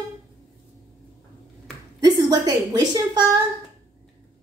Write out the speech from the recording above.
This is what they wishing for?